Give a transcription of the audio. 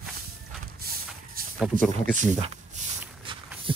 가보도록 하겠습니다.